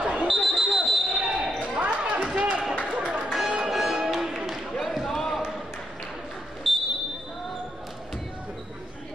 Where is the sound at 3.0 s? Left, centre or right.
Right.